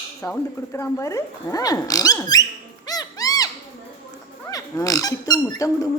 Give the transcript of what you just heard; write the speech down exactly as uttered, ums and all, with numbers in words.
Sound கொடுக்குறான் பாரு. ஆ ஆ ஆ சித்து முத்தம் கொடு.